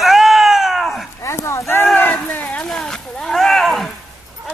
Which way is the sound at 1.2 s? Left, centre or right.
Left.